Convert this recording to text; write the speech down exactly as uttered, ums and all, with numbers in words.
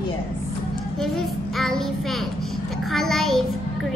Yes. This is elephant. The color is green.